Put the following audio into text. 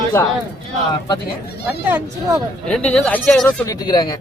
பாத்தீங்க. ரெண்டு 5 ரூபா. ரெண்டு சேர்ந்து 5000 ரூபா சொல்லிட்டு இருக்கிறாங்க.